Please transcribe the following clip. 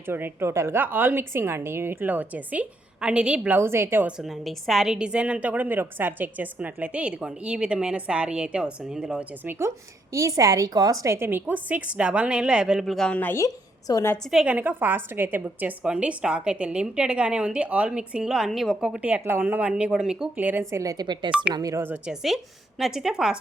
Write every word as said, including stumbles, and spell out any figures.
చూడండి, టోటల్గా all mixing అండి వీటిలో వచ్చేసి. అండ్ ఇది బ్లౌజ్ అయితే వస్తుందండి. శారీ డిజైన్ అంతా కూడా మీరు ఒకసారి చెక్ చేసుకున్నట్లయితే, ఇదిగోండి, ఈ విధమైన శారీ అయితే వస్తుంది. ఇందులో వచ్చేసి మీకు ఈ శారీ కాస్ట్ అయితే మీకు సిక్స్ డబల్ నైన్లో అవైలబుల్గా ఉన్నాయి. సో నచ్చితే కనుక ఫాస్ట్గా అయితే బుక్ చేసుకోండి. స్టాక్ అయితే లిమిటెడ్గానే ఉంది. ఆల్ మిక్సింగ్లో అన్నీ ఒక్కొక్కటి అట్లా ఉన్నవన్నీ కూడా మీకు క్లియరెన్స్ సేల్ అయితే పెట్టేస్తున్నాం ఈరోజు వచ్చేసి. నచ్చితే ఫాస్ట్.